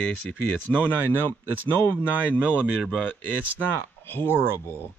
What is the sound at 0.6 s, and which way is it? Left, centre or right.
Speech, left.